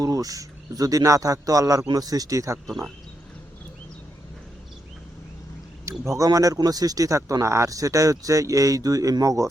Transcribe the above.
পুরুষ যদি না থাকতো আল্লাহর কোনো সৃষ্টি থাকতো না, ভগবানের কোনো সৃষ্টি থাকতো না। আর সেটাই হচ্ছে এই দুই মগজ।